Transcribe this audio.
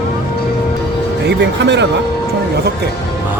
AVM 카메라가 총 6개.